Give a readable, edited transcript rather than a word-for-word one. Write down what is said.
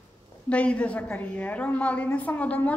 Da ide za karijerom, ali ne samo da može.